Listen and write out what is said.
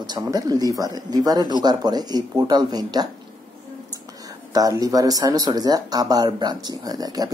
হচ্ছে আমাদের লিভারে। লিভারে ঢোকার পরে এই পোর্টাল ভেইনটা তার লিভারের সাইনোসয়েডে যায়, আবার ব্রাঞ্চিং হয়ে যায়।